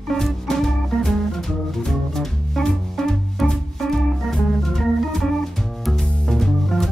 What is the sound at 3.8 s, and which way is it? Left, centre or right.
Organ, centre.